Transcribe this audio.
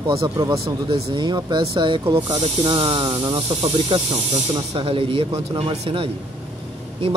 Após a aprovação do desenho, a peça é colocada aqui na nossa fabricação, tanto na serralheria quanto na marcenaria. Em